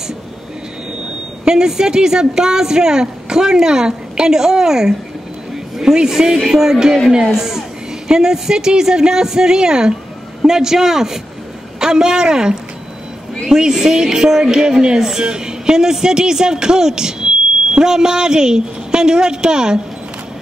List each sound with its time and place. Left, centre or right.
1.4 s speech: centre